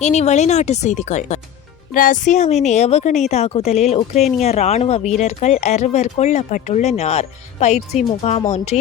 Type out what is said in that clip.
இனி வெளிநாட்டு செய்திகள். ரஷ்யாவின் ஏவுகணை தாக்குதலில் உக்ரேனிய ராணுவ வீரர்கள் 6 கொல்லப்பட்டுள்ளனர். பயிற்சி முகாம் ஒன்றில்